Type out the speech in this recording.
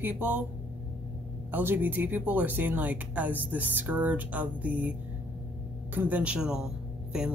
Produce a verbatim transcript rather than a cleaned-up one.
People, L G B T people are seen like as the scourge of the conventional family.